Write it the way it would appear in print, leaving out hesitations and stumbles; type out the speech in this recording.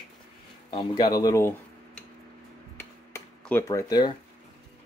We got a little clip right there.